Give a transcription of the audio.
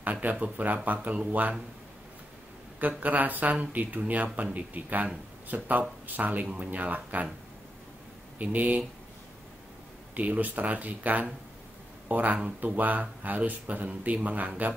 Ada beberapa keluhan kekerasan di dunia pendidikan, stop saling menyalahkan. Ini diilustrasikan orang tua harus berhenti menganggap.